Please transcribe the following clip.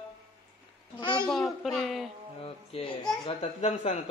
अरे बापरे. ओके, गोता तुदम सान.